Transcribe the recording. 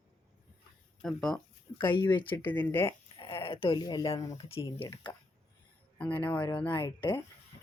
അപ്പോൾ കൈ വെച്ചിട്ട് ഇതിന്റെ തൊലിയെല്ലാം നമുക്ക് ചീന്തിയെടുക്കാം. അങ്ങനെ ഓരോന്നായിട്ട്.